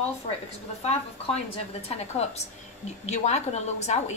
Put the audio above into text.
Fall for it, because with the Five of Coins over the Ten of Cups, you are going to lose out.